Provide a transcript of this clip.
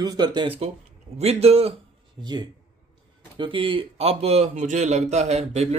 Use करते हैं इसको विद ये, क्योंकि अब मुझे लगता है बेब्लेड।